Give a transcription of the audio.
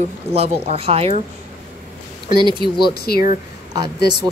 Level or higher. And then if you look here, this will